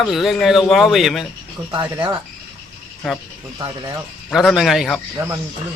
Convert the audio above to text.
หรือยังไงเราว้าเหวไหม คนตายไปแล้วล่ะ ครับ คนตายไปแล้ว แล้วทำยังไงครับ แล้วมันเรื่อง